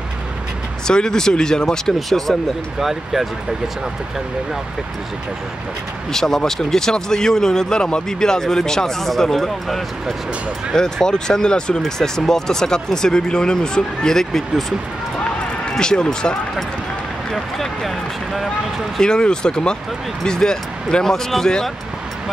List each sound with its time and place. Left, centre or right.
0.8 s speech: centre
2.0 s speech: centre
6.1 s speech: centre
10.8 s speech: centre
11.8 s speech: centre
15.8 s speech: centre
17.3 s speech: centre
18.9 s speech: left